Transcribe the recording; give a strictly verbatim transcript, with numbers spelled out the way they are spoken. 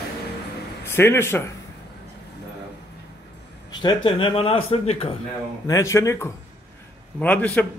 Siniša, Da. štete, nema naslednika. Nemamo. Neće niko. Mladi se